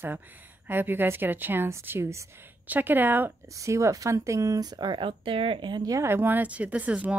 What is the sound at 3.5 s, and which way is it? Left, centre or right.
Speech, right.